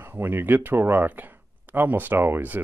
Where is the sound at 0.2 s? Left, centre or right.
Right.